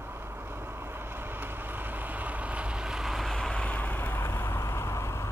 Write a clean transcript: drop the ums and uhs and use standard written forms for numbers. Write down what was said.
(no speech)